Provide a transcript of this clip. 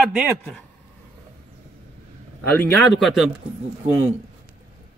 Dentro, alinhado com a tampa, com.